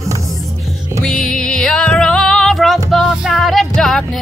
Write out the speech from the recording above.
We are all brought forth out of darkness.